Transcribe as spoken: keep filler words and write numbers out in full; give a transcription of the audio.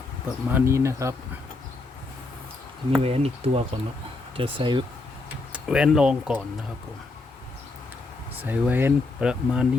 ประมาณนี้นะครับ มีแหวนอีกตัวก่อนเนาะจะใส่ แหวนรองก่อนนะครับผม ใส่แหวนประมาณนี้